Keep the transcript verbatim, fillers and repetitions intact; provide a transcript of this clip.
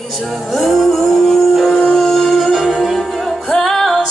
Of blue.